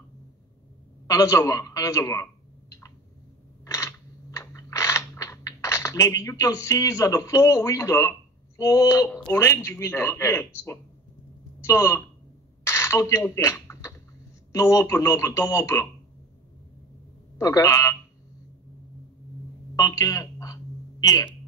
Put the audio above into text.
Another one, another one. Maybe you can see that the four window, four orange window. Yeah. So, okay. No open, no open, don't open. Okay. Okay. Yeah.